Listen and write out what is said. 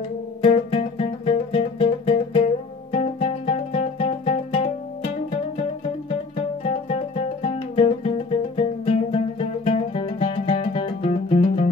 (no speech)